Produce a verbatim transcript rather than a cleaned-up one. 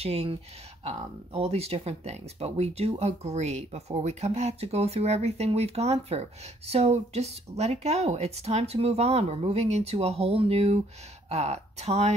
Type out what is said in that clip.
Um, all these different things. But we do agree before we come back to go through everything we've gone through. So just let it go. It's time to move on. We're moving into a whole new uh, time.